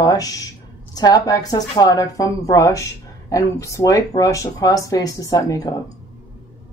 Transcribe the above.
Brush. Tap excess product from brush and swipe brush across face to set makeup.